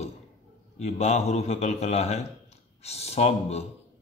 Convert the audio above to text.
ये बा हुरूफ कलकला है। सब।